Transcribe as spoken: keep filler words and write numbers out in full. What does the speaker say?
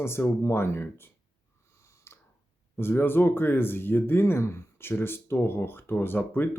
Обманюють. Зв'язок із єдиним через того, хто запитує.